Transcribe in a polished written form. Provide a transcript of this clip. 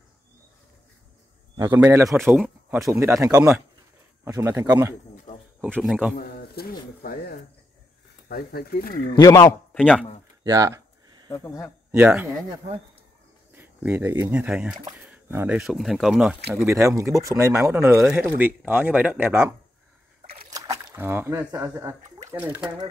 Còn bên đây là hoạt súng, hoạt súng thì đã thành công rồi. Hoạt súng đã thành công rồi. Họng súng thành công. Phải kiếm nhiều màu thế nhỉ? Dạ. Dạ. Nhẹ nha thôi. Quý vị để ý nhé thầy nha. Đó, đây súng thành công rồi. Đó, quý vị thấy không? Những cái búp súng này mai mốt nó nở hết đó quý vị. Đó, như vậy đó, đẹp lắm. Đó. Cái này sang.